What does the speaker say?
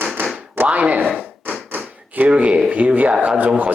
Y는 기울기, 비울기 약간 좀.